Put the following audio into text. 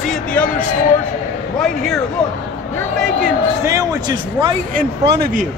See at the other stores, right here, look, they're making sandwiches right in front of you.